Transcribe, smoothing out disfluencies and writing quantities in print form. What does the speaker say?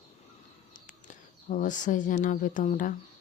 অবশ্যই জানাবে তোমরা।